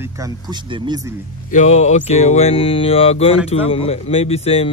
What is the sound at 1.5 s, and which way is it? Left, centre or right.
Speech, centre.